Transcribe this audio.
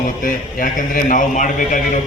ಹೋಗುತ್ತೆ. ಯಾಕಂದ್ರೆ ನಾವು ಮಾಡಬೇಕಾಗಿರೋ.